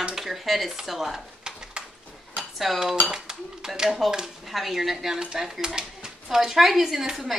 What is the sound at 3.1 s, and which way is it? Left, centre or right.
Speech, centre.